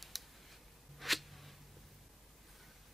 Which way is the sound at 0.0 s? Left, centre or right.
Centre.